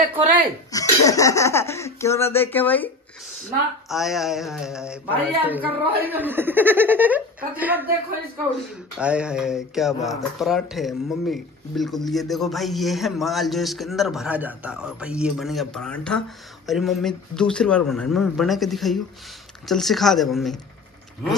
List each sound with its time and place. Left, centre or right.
0.7 s speech: centre
3.9 s speech: centre
8.9 s speech: centre